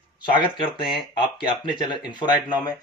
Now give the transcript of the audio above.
स्वागत करते हैं आपके अपने channel info right now में।